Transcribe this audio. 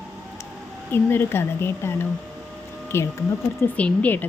ഇന്നൊരു കഥ കേട്ടാലോ? കേൾക്കുമ്പോൾ കുറച്ച് സെന്റിയായിട്ട്.